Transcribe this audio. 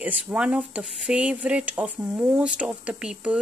Is one of the favorite of most of the people.